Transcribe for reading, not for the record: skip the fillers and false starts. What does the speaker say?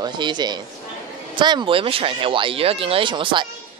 黐線，真係唔會咁樣長期圍住，見嗰啲全部細。